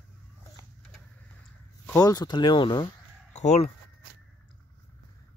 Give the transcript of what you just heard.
کھول سو تھلے ہن، کھول۔